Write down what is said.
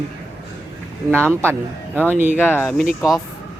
น้ำปั่น แล้วอันนี้ก็มินิกอล์ฟ